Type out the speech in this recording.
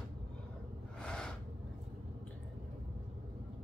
(no speech)